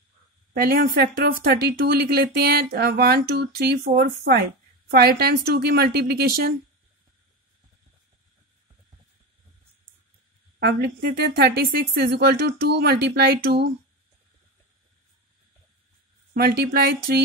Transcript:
पहले हम factor of 32 लिख लेते हैं। 1 2 3 4 5, 5 टाइम्स 2 की मल्टीप्लिकेशन। अब लिख देते हैं 36 is equal to 2 multiply 2 multiply 3।